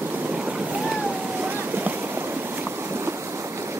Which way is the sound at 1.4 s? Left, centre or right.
Right.